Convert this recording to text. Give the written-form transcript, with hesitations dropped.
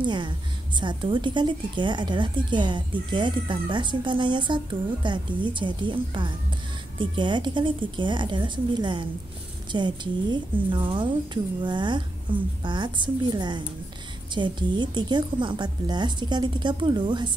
1 dikali 3 adalah 3. 3 ditambah simpanannya 1 tadi jadi 4. 3 dikali 3 adalah 9. Jadi 0, 2, 4, 9. Jadi 3,14 dikali 30.